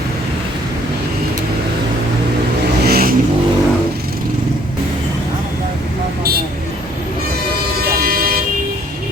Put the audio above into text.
(no speech)